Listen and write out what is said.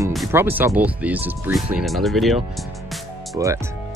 You probably saw both of these just briefly in another video, but